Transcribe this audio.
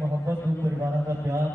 محبت، دو پریواراں دا پیار۔